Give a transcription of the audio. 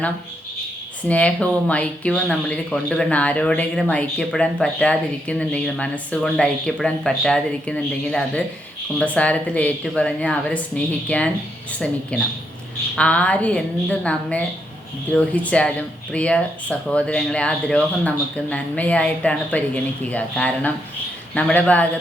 സ്നേഹവും ഐക്യവും നമ്മളിൽ കൊണ്ടുവരണം. ആരോടെങ്കിലും ഐക്യപ്പെടാൻ പറ്റാതിരിക്കുന്നുണ്ടെങ്കിൽ, മനസ്സുകൊണ്ട് ഐക്യപ്പെടാൻ പറ്റാതിരിക്കുന്നുണ്ടെങ്കിൽ അത് കുമ്പസാരത്തിൽ ഏറ്റുപറഞ്ഞ് അവരെ സ്നേഹിക്കാൻ ശ്രമിക്കണം. ആര് എന്ത് നമ്മെ ദ്രോഹിച്ചാലും പ്രിയ സഹോദരങ്ങളെ, ആ ദ്രോഹം നമുക്ക് നന്മയായിട്ടാണ് പരിഗണിക്കുക. കാരണം നമ്മുടെ ഭാഗത്ത്.